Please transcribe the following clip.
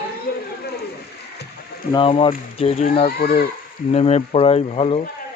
না, আমার দেরি না করে নেমে পড়াই ভালো।